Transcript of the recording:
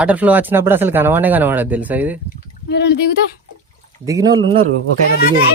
Water flow వచ్చినప్పుడు అసలు కనబడనే కనబడదు తెలుసా ఇది. ఎవరైనా దిగుతా? దిగిన వాళ్ళు ఉన్నారు, ఒక ఆయన దిగి.